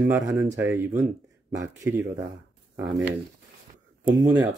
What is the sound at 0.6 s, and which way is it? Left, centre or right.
Speech, centre.